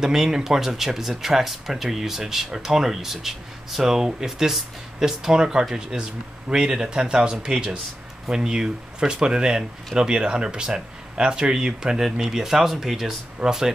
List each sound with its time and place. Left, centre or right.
0.0 s speech: centre